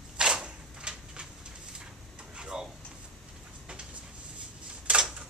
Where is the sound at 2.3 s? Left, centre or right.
Centre.